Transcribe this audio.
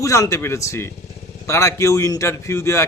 জানতে পেরেছি, তারা কেউ ইন্টারভিউ দেওয়া।